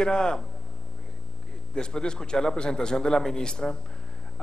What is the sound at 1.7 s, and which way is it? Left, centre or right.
A man's voice, centre.